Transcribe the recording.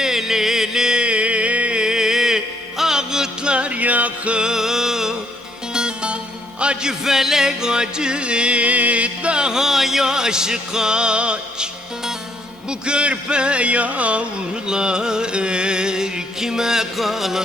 Le le ağıtlar yakıp, acı felek acı, daha yaşı kaç. Bu körpe yavrular kime kalacak?